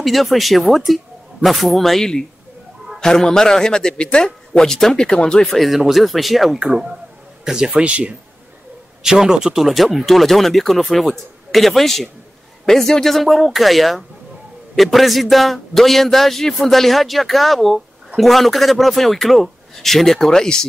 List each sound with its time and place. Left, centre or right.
0.0 s speech: centre
5.4 s a man's voice: centre
9.7 s speech: centre